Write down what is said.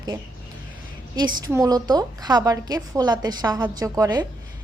East মূলত খাবারকে ফোলাতে সাহায্য করে।